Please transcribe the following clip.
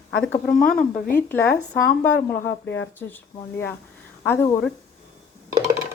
அதுக்கப்புறமா நம்ம வீட்டில் சாம்பார் மிளகா அப்படி அரைச்சி வச்சுருப்போம் இல்லையா, அது ஒரு.